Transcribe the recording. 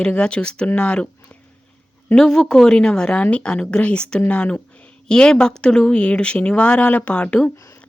నేరుగా చూస్తున్నారు. నువ్వు కోరిన వరాన్ని అనుగ్రహిస్తున్నాను. ఏ భక్తుడు 7 శనివారాల పాటు